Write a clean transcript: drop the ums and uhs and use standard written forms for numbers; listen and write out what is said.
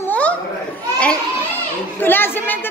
Mu? Kulajê mende.